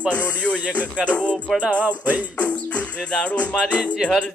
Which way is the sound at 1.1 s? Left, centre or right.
Left.